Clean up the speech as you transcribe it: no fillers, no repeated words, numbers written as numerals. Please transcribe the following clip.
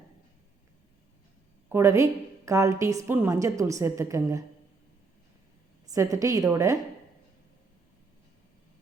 கூடவே 1/4 டீஸ்பூன் மஞ்சத்தூள் சேர்த்துக்கங்க. சேர்த்துட்டு இதோட